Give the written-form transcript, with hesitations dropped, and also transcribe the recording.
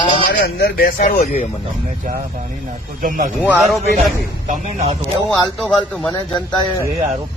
તમારે અંદર બેસાડવો જોઈએ મને. તમને ચા, પાણી, નાસ્તો જમવા. હું આરોપી નથી. તમે ના કે હું હાલતો ફાલતો મને જનતાએ જે આરોપી.